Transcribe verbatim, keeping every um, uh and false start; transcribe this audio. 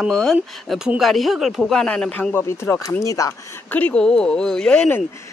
남은 분갈이 흙을 보관하는 방법이 들어갑니다. 그리고 얘는